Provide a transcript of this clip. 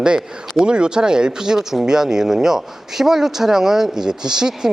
오늘 이 차량 LPG로 준비한 이유는요, 휘발유 차량은 이제 DCT